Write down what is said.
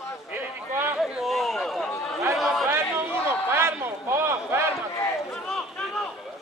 Vieni di qua. Fermo, fermo uno, fermo, boa, fermo.